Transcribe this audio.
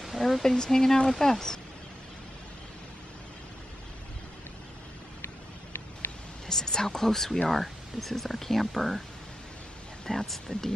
Everybody's hanging out with us. This is how close we are. This is our camper. And that's the deer.